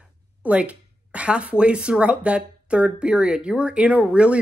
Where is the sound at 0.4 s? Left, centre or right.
Right.